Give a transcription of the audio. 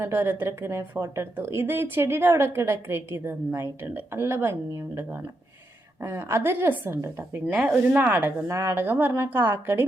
എന്നിട്ട് ഓരോരുത്തരൊക്കെ ഇങ്ങനെ ഫോട്ടോ എടുത്തു. ഇത് ചെടിയുടെ അവിടെയൊക്കെ ഡെക്കറേറ്റ് ചെയ്ത് നന്നായിട്ടുണ്ട്, നല്ല ഭംഗിയുണ്ട് കാണാൻ. അതൊരു രസമുണ്ട് കേട്ടോ. പിന്നെ ഒരു നാടകം പറഞ്ഞാൽ കാക്കടി.